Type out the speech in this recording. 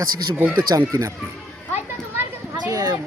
কাছে কিছু বলতে চান কিনা আপনি? যে।